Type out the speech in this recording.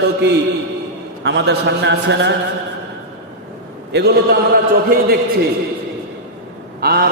কি আমাদের সামনে আছে না? এগুলো তো আমরা চোখেই দেখছি। আর